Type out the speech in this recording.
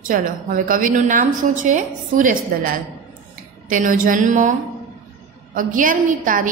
ચલો, હવે કવિનું નામ શું છે? સુરેશ દલાલ. તેનો જન્મ 11મી તારીખ.